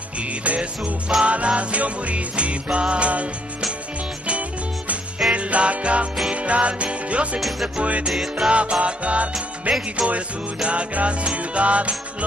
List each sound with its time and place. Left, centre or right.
0.4 s music: right
4.3 s music: right
8.1 s music: centre
8.5 s music: right
9.3 s music: centre
10.6 s music: right